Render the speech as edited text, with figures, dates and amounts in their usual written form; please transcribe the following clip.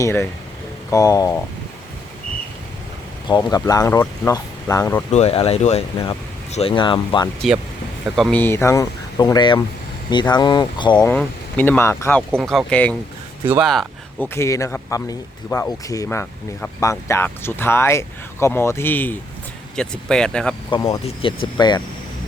นี่เลย ก็ พร้อมกับล้างรถเนาะล้างรถด้วยอะไรด้วยนะครับ สวยงามหวานเจี๊ยบ แล้วก็มีทั้งโรงแรม มีทั้งของมินิมาร์ทข้าวคงข้าวแกง ถือว่าโอเคนะครับปั๊มนี้ถือว่าโอเคมากนี่ครับบางจากสุดท้ายกมที่ 78 นะครับกมที่ 78